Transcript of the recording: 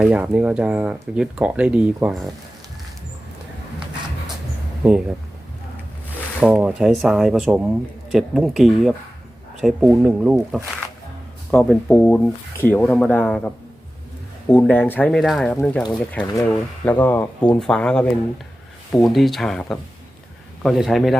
หยาบนี่ก็จะยึดเกาะได้ดีกว่าครับ นี่ครับ ก็ใช้ทรายผสม7บุ้งกีครับ ใช้ปูน1ลูกเนาะ ก็เป็นปูนเขียวธรรมดาครับ ปูนแดงใช้ไม่ได้ครับ เนื่องจากมันจะแข็งเร็ว แล้วก็ปูนฟ้าก็เป็น ปูนที่ฉาบครับ ก็จะใช้ไม่ได้